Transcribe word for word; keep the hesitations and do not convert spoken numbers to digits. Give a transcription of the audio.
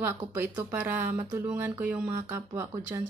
Gawa ko po ito para matulungan ko yung mga kapwa ko dyan.